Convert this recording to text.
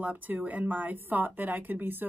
Up to and my thought that I could be so